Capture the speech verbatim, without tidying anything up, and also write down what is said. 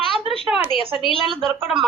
అదృష్టం అది. అసలు నీళ్ళలో దొరకడం.